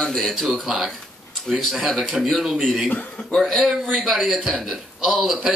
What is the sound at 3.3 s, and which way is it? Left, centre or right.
A man's voice, centre.